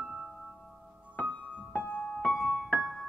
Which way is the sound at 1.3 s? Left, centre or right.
Centre.